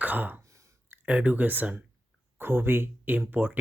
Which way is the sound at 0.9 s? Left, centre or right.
Right.